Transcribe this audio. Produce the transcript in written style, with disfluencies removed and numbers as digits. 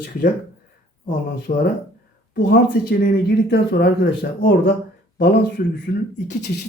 Çıkacak. Ondan sonra bu hunt seçeneğine girdikten sonra arkadaşlar, orada balans sürgüsünün iki çeşit.